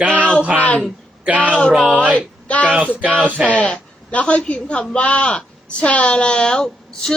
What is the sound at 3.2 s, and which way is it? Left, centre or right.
Speech, right.